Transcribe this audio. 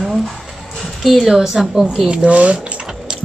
Kilo, 10 kilo.